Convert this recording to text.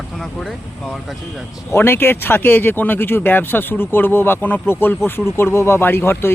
প্রার্থনা করে বাবার কাছে যাচ্ছি। অনেকে থাকে যে কোনো কিছু ব্যবসা শুরু করব বা কোনো প্রকল্প শুরু করব বা বাড়িঘর।